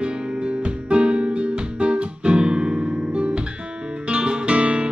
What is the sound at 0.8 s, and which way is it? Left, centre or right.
Music, right.